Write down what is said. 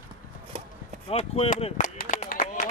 Tako je, bre.